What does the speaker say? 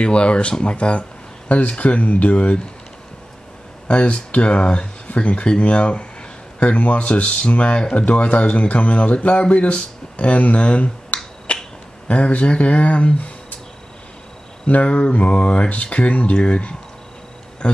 Low or something like that. I just couldn't do it. I just, freaking creeped me out. Heard the monster smack a door. I thought it was gonna come in. I was like, diabetes. And then, every second, no more. I just couldn't do it.